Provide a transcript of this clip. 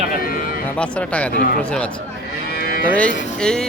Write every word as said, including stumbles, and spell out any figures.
হ্যাঁ, বাচ্চারা টাকা দেবে, ক্রোসের বাচ্চা। তবে এই এই।